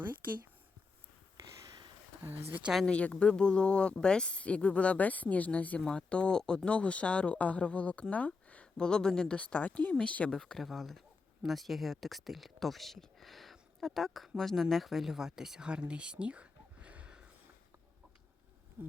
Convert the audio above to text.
Великий. Звичайно, якби була безсніжна зима, то одного шару агроволокна було би недостатньо, і ми ще би вкривали. У нас є геотекстиль товщий. А так можна не хвилюватись. Гарний сніг.